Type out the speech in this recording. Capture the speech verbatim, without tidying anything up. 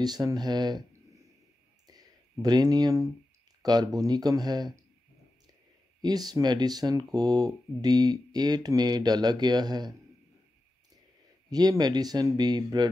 Medicine है ब्रेनियम carbonicum है। इस मेडिसिन को डी एट में डाला गया है। ये मेडिसिन भी ब्लड।